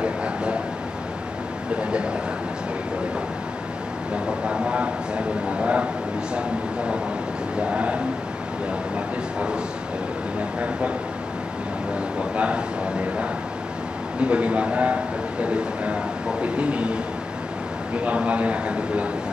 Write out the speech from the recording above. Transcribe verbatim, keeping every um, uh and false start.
Anda dengan jabatan Anda sebagai kepala daerah? Yang pertama, saya berharap bisa membuka lapangan pekerjaan, ya otomatis harus eh, dengan Pemkot, dengan wali kota, kepala daerah. Ini bagaimana ketika di tengah COVID ini, new normal yang akan diberlakukan.